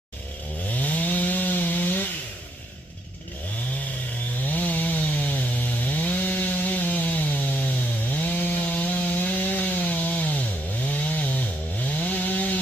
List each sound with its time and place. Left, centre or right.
0.7 s wood: left
4.5 s chainsaw: left